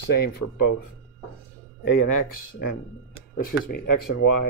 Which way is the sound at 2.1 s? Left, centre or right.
Left.